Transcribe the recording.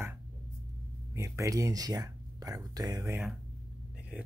Mi experiencia para que ustedes vean de que.